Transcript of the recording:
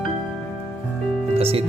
Kasi.